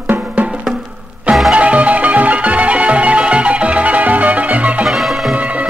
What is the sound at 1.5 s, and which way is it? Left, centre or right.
Music, right.